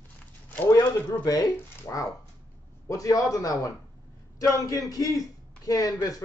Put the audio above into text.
Oh, yeah, it was a Group A? Wow. What's the odds on that one? Duncan Keith, canvas for